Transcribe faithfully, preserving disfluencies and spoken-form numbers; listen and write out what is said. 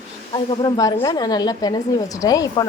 அதுக்கப்புறம் பாருங்கள், நான் நல்லா பிணைஞ்சி வச்சுட்டேன். இப்போ.